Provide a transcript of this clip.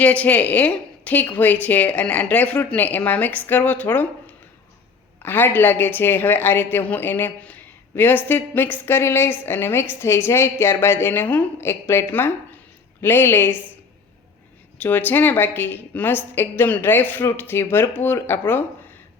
જે છે એ થીક હોય છે અને આ ડ્રાયફ્રૂટને એમાં મિક્સ કરવો થોડો હાર્ડ લાગે છે. હવે આ રીતે હું એને વ્યવસ્થિત મિક્સ કરી લઈશ અને મિક્સ થઈ જાય ત્યારબાદ એને હું એક પ્લેટમાં લઈ લઈશ. જો છે ને, બાકી મસ્ત એકદમ ડ્રાયફ્રૂટથી ભરપૂર આપણો.